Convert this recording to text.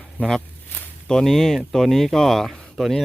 นะครับ ตัวนี้ก็ตัวนี้